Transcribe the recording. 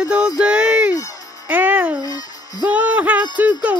Those days ever have to go.